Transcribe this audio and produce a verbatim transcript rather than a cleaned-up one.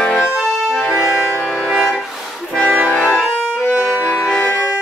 (no speech)